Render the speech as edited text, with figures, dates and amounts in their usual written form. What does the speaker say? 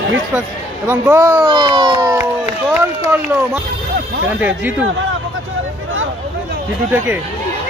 Miss pass এবং গোল, গোল করলো। সেখান থেকে জিতু, জিতু থেকে।